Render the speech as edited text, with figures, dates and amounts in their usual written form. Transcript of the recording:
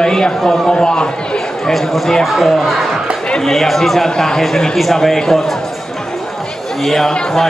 IFK kovaa, Helsingfors IFK ja sisältää Helsingin Kisa-Veikot. Ja.